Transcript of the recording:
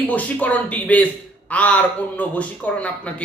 বশীকরণটি বেশ, আর অন্য বশীকরণ আপনাকে।